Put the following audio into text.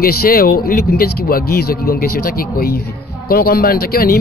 Kigongesheo ili kuingia kibwagizo, kigongesheo chake kiko hivi. Kwa kwamba natakiwa ni.